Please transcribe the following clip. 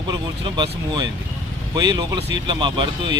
లోపల కూర్చున్నాం, bus move అయింది. పోయి లోపల సీట్లో మా బర్త్.